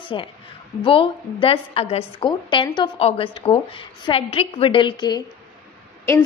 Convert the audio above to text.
है वो 10 अगस्त को, 10th of अगस्त को फ्रेडरिक विडल के।